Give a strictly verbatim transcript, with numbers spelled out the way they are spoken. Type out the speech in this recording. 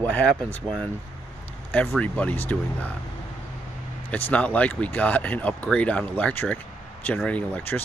What happens when everybody's doing that? It's not like we got an upgrade on electric, generating electricity.